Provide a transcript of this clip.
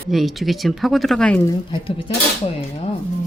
이제 이쪽에 지금 파고 들어가 있는 발톱을 자를 거예요.